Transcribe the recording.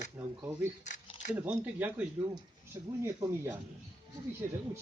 Naukowych ten wątek jakoś był szczególnie pomijany. Mówi się, że